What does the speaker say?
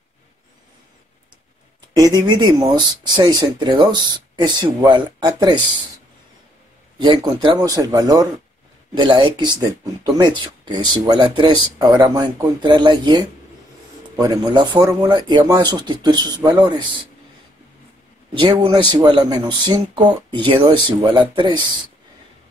Y dividimos 6 entre 2 es igual a 3. Ya encontramos el valor de la x del punto medio, que es igual a 3. Ahora vamos a encontrar la y. Ponemos la fórmula y vamos a sustituir sus valores. Y1 es igual a menos 5 y y2 es igual a 3.